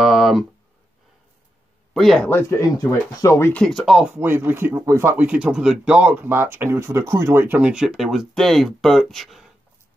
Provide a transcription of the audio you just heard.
But yeah, let's get into it. So we kicked off with, we kicked off with a dark match, and it was for the Cruiserweight Championship. It was Dave Birch